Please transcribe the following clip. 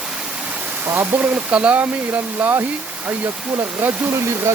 Abul கலாமி இலல்லாஹி ஐயக்கூல ரஜுலு.